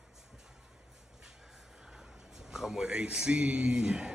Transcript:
Come with AC.